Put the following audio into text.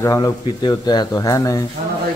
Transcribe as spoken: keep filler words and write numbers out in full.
जो हम लोग पीते होते हैं तो है नहीं।